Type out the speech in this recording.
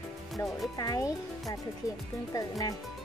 Đổi tay và thực hiện tương tự này.